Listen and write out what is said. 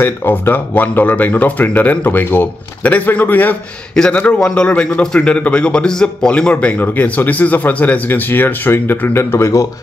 Of the $1 banknote of Trinidad and Tobago. The next banknote we have is another $1 banknote of Trinidad and Tobago, but this is a polymer banknote. Okay, so this is the front side, as you can see here, showing the Trinidad and Tobago.